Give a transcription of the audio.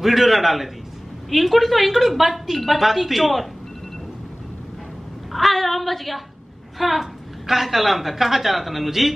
Video ना डालने दी। इंकुड़ी तो इंकुड़ी बत्ती बत्ती चोर। अलार्म बज गया। हाँ। काहे का अलार्म था, कहाँ जाना था नन्नू जी?